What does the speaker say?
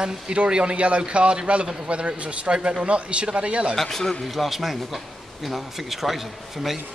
And he'd already on a yellow card, irrelevant of whether it was a straight red or not, he should have had a yellow. Absolutely, he's last man. I've got, you know, I think it's crazy for me.